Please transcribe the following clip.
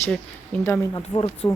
Się windami na dworcu.